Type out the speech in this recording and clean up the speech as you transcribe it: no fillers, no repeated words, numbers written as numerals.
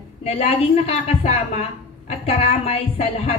Na laging nakakasama at karamay sa lahat.